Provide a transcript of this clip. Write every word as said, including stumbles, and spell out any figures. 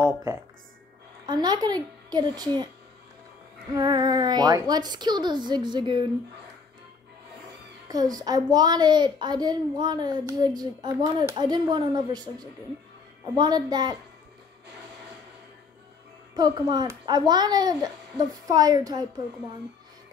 Vulpix. I'm not gonna get a chance. Alright, let's kill the Zigzagoon. Cause I wanted, I didn't want a Zigzag, I wanted, I didn't want another Zigzagoon. I wanted that Pokemon. I wanted the fire type Pokemon.